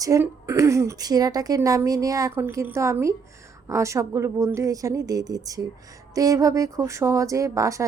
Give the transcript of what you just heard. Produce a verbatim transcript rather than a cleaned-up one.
শিরাটাকে নামিয়ে নিয়ে এখন কিন্তু আমি সবগুলো বুন্দি এখানে দিয়ে দিচ্ছি। তো এইভাবে খুব সহজে বাসায়।